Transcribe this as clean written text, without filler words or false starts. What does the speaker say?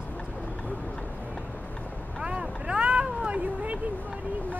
Ah, bravo! You waiting for it.